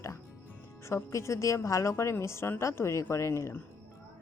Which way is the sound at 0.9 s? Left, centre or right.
Left.